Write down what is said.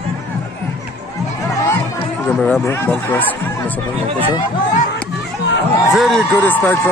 एकदमै राम्रो बल क्रस हुन सफल भएको छ। Very good spike.